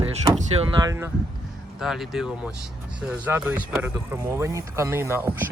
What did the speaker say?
Теж опціонально. Далі дивимось. Ззаду і спереду хромовані, тканина обшита.